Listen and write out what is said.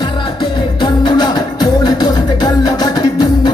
Karate కన్నుల పోలికొస్తే గల్ల బట్టి దుమ్ము.